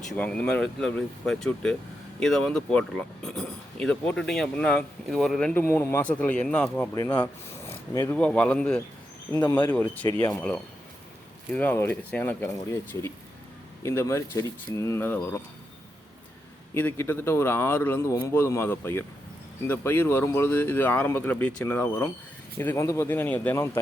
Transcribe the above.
வச்சுக்கோங்க. இந்த மாதிரி இடத்துல அப்படி வச்சு விட்டு இதை வந்து போட்டுடலாம். இதை போட்டுட்டிங்க அப்படின்னா இது ஒரு 2-3 மாதத்தில் என்ன ஆகும் அப்படின்னா மெதுவாக வளர்ந்து இந்த மாதிரி ஒரு செடியாக வளரும். இதுதான் அதோடைய சேனக்கிழங்குடைய செடி. இந்த மாதிரி செடி சின்னதாக வரும். இது கிட்டத்தட்ட ஒரு 6லேருந்து 9 மாத பயிர். இந்த பயிர் வரும்பொழுது இது ஆரம்பத்தில் அப்படியே சின்னதாக வரும். இதுக்கு வந்து பார்த்திங்கன்னா நீங்கள் தினம்.